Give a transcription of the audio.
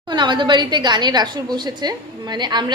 এখন আমাদের বাড়িতে গানের আসর বসেছে, মানে আমরা।